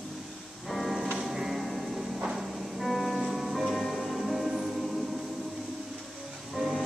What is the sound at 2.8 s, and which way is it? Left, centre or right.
Music, centre.